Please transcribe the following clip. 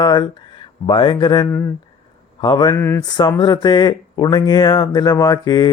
ഭയങ്കരൻ. അവൻ സമുദ്രത്തെ ഉണങ്ങിയ നിലമാക്കി.